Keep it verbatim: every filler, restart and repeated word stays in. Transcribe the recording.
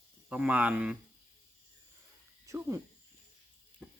ประมาณ ช่วง